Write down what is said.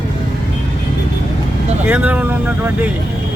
కేంద్రంలో ఉన్నటువంటి